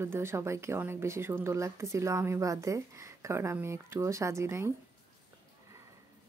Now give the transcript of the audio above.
সবাইকে অনেক বেশি সুন্দর লাগতেছিল, আমি বাদে, কারণ আমি একটুও সাজি নাই।